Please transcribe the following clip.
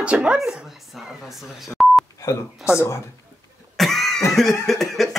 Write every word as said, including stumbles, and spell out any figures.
الصبح، الساعة أربعة الصبح. حلو. حلو. واحدة.